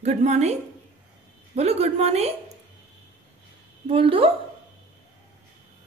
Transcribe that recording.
Good morning बोलो, good morning बोल दो।